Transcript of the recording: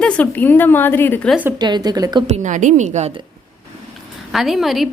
இந்த மாதிரி இருக்கிற சுட்டெழுத்துக்களுக்கு பின்னாடி மிகாது. அதே மாதிரி.